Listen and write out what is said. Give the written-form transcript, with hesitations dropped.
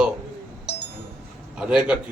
అనేక.